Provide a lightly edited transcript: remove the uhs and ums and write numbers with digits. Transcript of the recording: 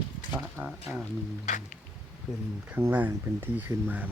มีเป็นข้างล่างเป็นที่ขึ้นมา